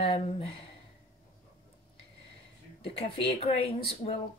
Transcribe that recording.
The kaffir grains will